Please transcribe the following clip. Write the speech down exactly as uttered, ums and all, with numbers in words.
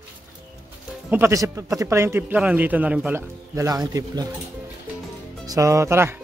Kung pati, pati pala yung tippler nandito na rin pala. Lalaking tippler. So tara.